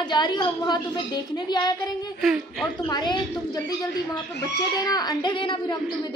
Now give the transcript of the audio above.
जा रही हो, हम वहाँ तुम्हें देखने भी आया करेंगे और तुम जल्दी जल्दी वहाँ पे बच्चे देना, अंडे देना, फिर हम तुम्हें।